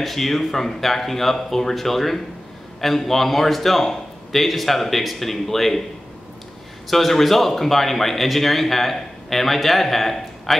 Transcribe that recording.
You from backing up over children, and lawnmowers don't. They just have a big spinning blade. So as a result of combining my engineering hat and my dad hat, I